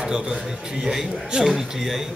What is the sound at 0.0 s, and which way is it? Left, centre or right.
A man's voice, centre.